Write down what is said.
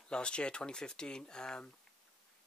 Last year, 2015.